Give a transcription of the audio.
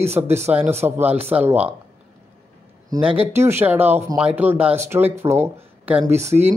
Of the sinus of Valsalva. Negative shadow of mitral diastolic flow can be seen